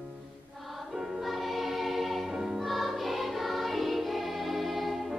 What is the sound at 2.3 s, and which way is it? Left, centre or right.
Music, centre.